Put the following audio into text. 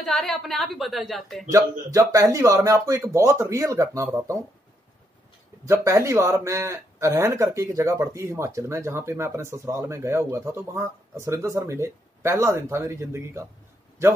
जा रहे हैं, अपने आप ही बदल जाते हैं। जब पहली बार, मैं आपको एक बहुत रियल घटना बताता हूं। जब पहली बार मैं रहन करके एक जगह पड़ती है हिमाचल में, जहां पे मैं अपने ससुराल में गया हुआ था, तो वहां सुरेंद्र सर मिले। पहला दिन था मेरी जिंदगी का। जब।